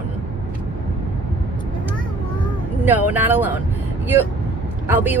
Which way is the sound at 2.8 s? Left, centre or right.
Centre.